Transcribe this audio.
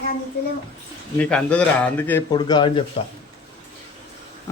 నీకు అందదురా, అందుకే పొడుగ్గా అని చెప్తా.